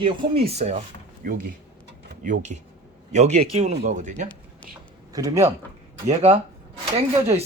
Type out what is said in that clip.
홈이 있어요. 여기에 끼우는 거거든요. 그러면 얘가 당겨져.